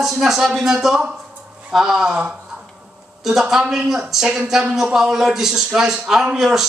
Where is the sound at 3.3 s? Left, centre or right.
Centre.